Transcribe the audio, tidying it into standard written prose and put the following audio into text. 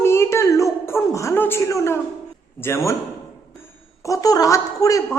মেয়েটার লক্ষণ ভালো ছিল না। যেমন? কত রাত করে।